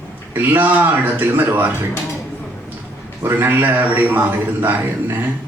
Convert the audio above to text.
எல்லா இடத்திலும் வருவார்கள். ஒரு நல்ல விடயமாக இருந்தால் என்ன,